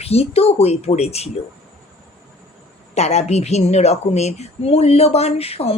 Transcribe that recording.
ভীত হয়ে পড়েছিল। তারা বিভিন্ন রকমের মূল্যবান।